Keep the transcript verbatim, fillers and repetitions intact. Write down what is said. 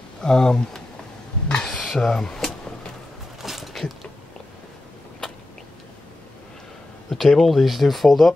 Um, this, um, the table, these do fold up.